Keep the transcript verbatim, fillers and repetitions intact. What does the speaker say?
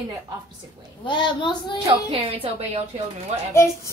In the opposite way. Well, mostly. Your parents obey your children, whatever. It's.